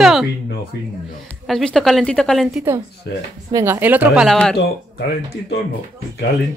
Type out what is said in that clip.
Fino, fino. ¿Has visto calentito, calentito? Sí. Venga, el otro para lavar. Calentito, calentito no. Calentito.